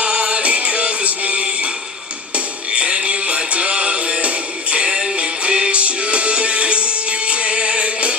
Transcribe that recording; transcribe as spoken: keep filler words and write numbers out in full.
Body covers me. And you, my darling, can you picture this? You can.